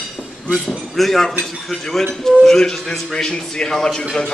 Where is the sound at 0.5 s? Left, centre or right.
Centre.